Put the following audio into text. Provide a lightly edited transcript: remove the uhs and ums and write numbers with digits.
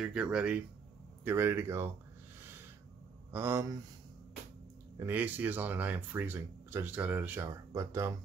Get ready to go. And the AC is on and I am freezing because I just got out of the shower. But